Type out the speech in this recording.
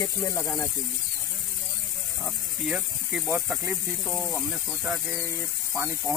खेत में लगाना चाहिए। पीएच की बहुत तकलीफ थी, तो हमने सोचा कि ये पानी पहुंच।